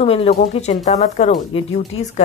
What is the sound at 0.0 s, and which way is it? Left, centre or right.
Speech, left.